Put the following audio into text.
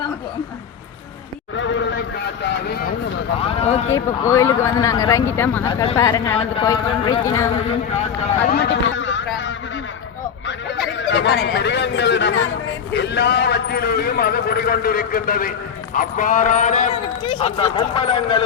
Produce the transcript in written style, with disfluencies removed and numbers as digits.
Okay, இப்போ கோயிலுக்கு வந்து நாங்கள் இறங்கிட்டோம். மக்கள் பாருங்க நடந்து போய் கொண்டிருக்கணும். அது மட்டும் மிருகங்களிடமும் எல்லாவற்றிலேயும் அது குடிகொண்டிருக்கின்றது. அவ்வாறான அந்த மும்மலங்கள்.